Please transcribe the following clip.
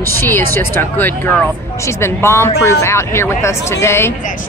She is just a good girl. She's been bombproof out here with us today.